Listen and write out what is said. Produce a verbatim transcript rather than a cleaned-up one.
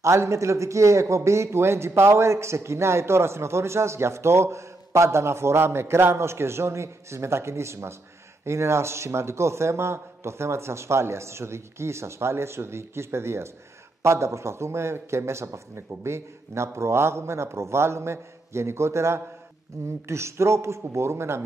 Άλλη μια τηλεοπτική εκπομπή του εν τζι Power ξεκινάει τώρα στην οθόνη σας, γι' αυτό πάντα να φοράμε κράνος και ζώνη στις μετακινήσεις μας. Είναι ένα σημαντικό θέμα, το θέμα της ασφάλειας, της οδηγικής ασφάλειας, της οδηγικής παιδείας. Πάντα προσπαθούμε και μέσα από αυτήν την εκπομπή να προάγουμε, να προβάλλουμε γενικότερα τους τρόπους που μπορούμε να